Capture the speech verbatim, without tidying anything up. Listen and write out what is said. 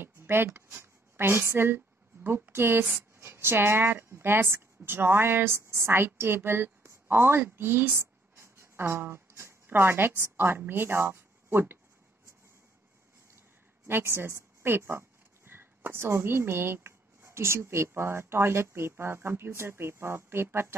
Bed, pencil, bookcase, chair, desk, drawers, side table, all these uh, products are made of wood. Next is paper. So we make tissue paper, toilet paper, computer paper, paper